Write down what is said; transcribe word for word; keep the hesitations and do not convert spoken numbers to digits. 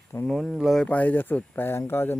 ตรงนู้นเลยไปจะสุดแปลงก็จะ